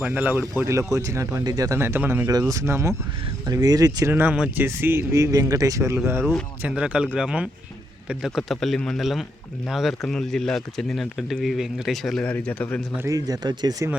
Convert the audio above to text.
బండలాగుడు పోటీలోకి వచ్చినటువంటి జతనైతే మనం ఇక్కడ చూస్తున్నాము. మరి వీరి చిరునామా వచ్చేసి వి వెంకటేశ్వర్లు గారు, చంద్రకల్ గ్రామం, పెద్ద కొత్తపల్లి మండలం, నాగర్ కర్నూలు జిల్లాకు చెందినటువంటి వి వెంకటేశ్వర్లు గారి జత ఫ్రెండ్స్. మరి జత వచ్చేసి.